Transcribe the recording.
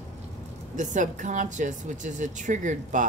The subconscious, which is a triggered